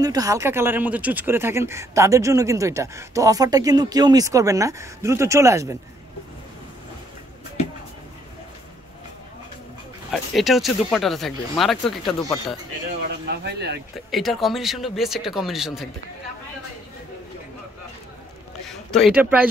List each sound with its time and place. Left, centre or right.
0.0 s speech: centre
10.1 s speech: centre
13.3 s speech: right
14.1 s speech: centre
18.7 s a man's voice: centre